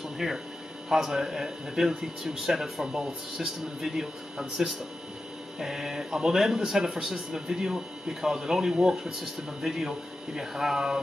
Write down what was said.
One here has an ability to set it for both system and video and system. I'm unable to set it for system and video because it only works with system and video if you have